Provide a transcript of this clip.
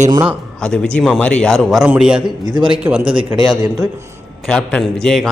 செய்யணும்னா அது விஜயமா மாதிரி யாரும் வர முடியாது, இதுவரைக்கும் வந்தது கிடையாது என்று கேப்டன் விஜயகாந்த்.